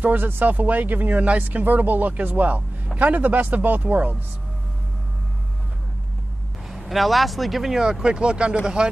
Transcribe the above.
Stores itself away, giving you a nice convertible look as well. Kind of the best of both worlds. And now lastly, giving you a quick look under the hood.